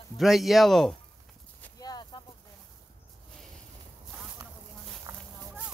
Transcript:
Bright yellow. Yeah, some of them. Ako na ko.